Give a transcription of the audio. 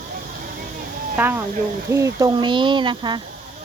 ตั้งอยู่ที่ตรงนี้นะคะ